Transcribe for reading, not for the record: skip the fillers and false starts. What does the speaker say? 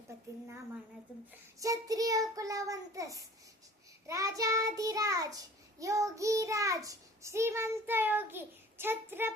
छत्रपतींना म्हणत क्षत्रिय कुलवंतस राजाधिराज योगीराज श्रीमंत योगी. छत्र.